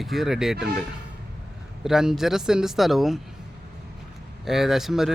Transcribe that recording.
Ready ആയിട്ടുണ്ട്. ഒരു 5.5 cent സ്ഥലവും ഏകദേശം ഒരു